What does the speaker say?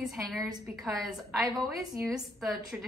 These hangers because I've always used the traditional